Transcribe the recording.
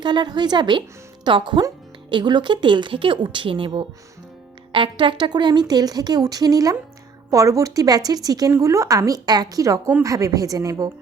Colour হয়ে যাবে তখন এগুলোকে তেল থেকে উঠিয়ে নেব। একটা একটা করে আমি তেল থেকে উঠিয়ে নিলাম। পরবর্তী ব্যাচের চিকেনগুলো আমি একই রকমভাবে ভেজে নেব।